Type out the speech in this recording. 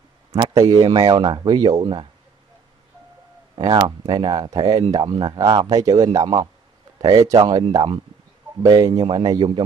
HTML nè, ví dụ nè, thấy không? Đây là thẻ in đậm nè, đó không? Thấy chữ in đậm không? Thẻ cho in đậm B, nhưng mà cái này dùng cho.